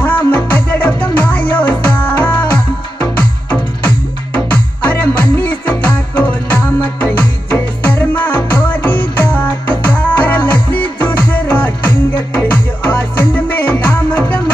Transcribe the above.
नाम तगड़ो कमायो सा। अरे मनीष को नाम कही जे शर्मा तोरी जात सा। अरे लस्सी जूस रा किंग कही जो आसिंद में नाम।